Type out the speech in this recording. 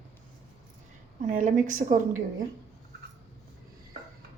आणि याला मिक्स करून घेऊया.